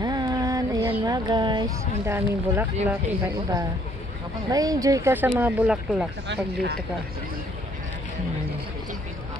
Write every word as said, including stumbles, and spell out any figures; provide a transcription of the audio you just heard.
Ayan, ayan mga guys. Ang daming bulaklak, iba-iba. May enjoy ka sa mga bulaklak pag dito ka. Ayan.